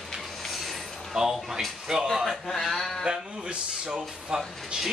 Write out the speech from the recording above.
Oh my god. That move is so fucking cheap.